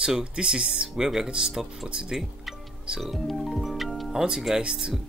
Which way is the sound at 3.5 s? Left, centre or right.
Centre.